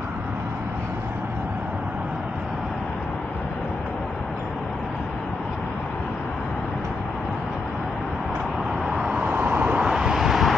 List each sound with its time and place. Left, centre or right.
8.8 s vehicle: centre
9.3 s vehicle: right
9.8 s vehicle: centre